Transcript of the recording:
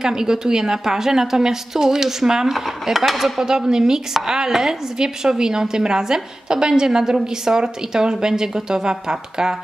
I gotuję na parze, natomiast tu już mam bardzo podobny miks, ale z wieprzowiną tym razem. To będzie na drugi sort i to już będzie gotowa papka.